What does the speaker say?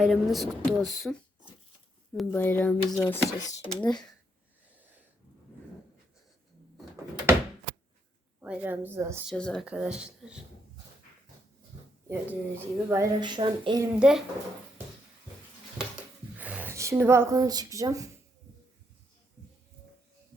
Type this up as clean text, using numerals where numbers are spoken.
Bayramınız kutlu olsun. Bayrağımızı asacağız şimdi. Bayrağımızı asacağız arkadaşlar. Gördüğünüz gibi bayrak şu an elimde. Şimdi balkona çıkacağım.